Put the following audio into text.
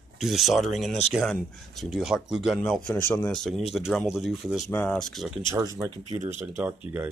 Do the soldering in this gun, so I can do the hot glue gun melt finish on this, so I can use the Dremel to do for this mask, so I can charge my computer so I can talk to you guys.